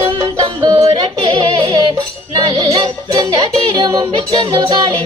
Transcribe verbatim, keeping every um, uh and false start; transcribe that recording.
തമ്പൂരട്ടെ നല്ലച്ഛന്റെ തിരുമുമ്പിൽ ചെന്നു കളി.